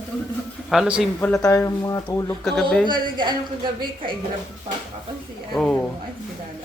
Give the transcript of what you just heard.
Halos same pala tayo mga tulog kagabi. Oo, kasi ano kagabi, kaigrab pasok ako si Oo. Ay, si Dada.